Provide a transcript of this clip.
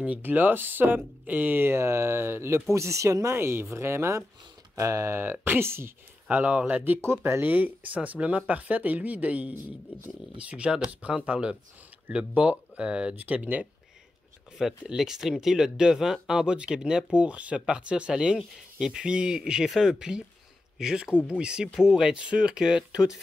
Gloss et le positionnement est vraiment précis. Alors, la découpe, elle est sensiblement parfaite et lui, il suggère de se prendre par le bas du cabinet. En fait, l'extrémité, le devant en bas du cabinet pour se partir sa ligne. Et puis, j'ai fait un pli jusqu'au bout ici pour être sûr que tout